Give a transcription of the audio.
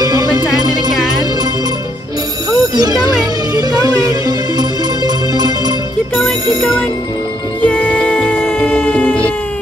Open diamond again. Oh, keep going, keep going. Keep going, keep going. Yay!